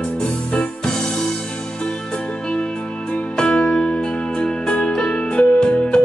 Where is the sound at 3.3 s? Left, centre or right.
Centre.